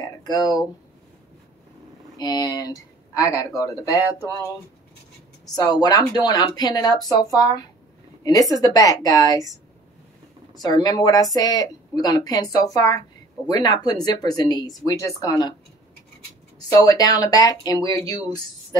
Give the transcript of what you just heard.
Gotta go. And I gotta go to the bathroom. So what I'm doing, I'm pinning up so far. And this is the back, guys. So remember what I said? We're gonna pin so far, but we're not putting zippers in these. We're just gonna sew it down the back, and we'll use the